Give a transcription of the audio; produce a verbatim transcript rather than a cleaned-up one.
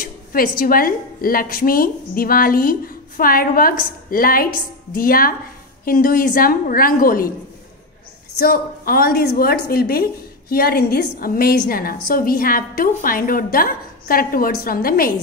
Festival, Lakshmi, Diwali, fireworks, lights, Diya, Hinduism, Rangoli. So all these words will be here in this maze, Nana. So we have to find out the correct words from the maze.